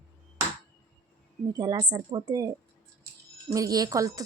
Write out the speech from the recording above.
మీకు ఎలా సరిపోతే, మీరు ఏ కొలత.